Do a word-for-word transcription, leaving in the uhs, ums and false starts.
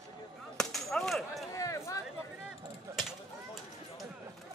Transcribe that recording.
Ale!